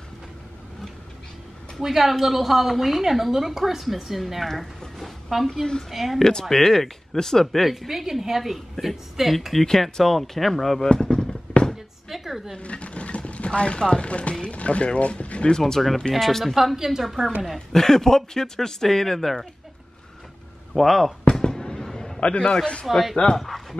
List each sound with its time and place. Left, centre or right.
1.8 s a woman's voice: centre
6.5 s speech: centre
7.6 s a woman's voice: centre
10.8 s a sound: centre
12.1 s a woman's voice: centre
12.5 s speech: left
15.6 s a woman's voice: centre
16.5 s a woman's voice: centre
17.7 s speech: centre
20.7 s speech: centre
21.3 s fireworks: centre
22.2 s a man's voice: left
22.8 s a woman's voice: centre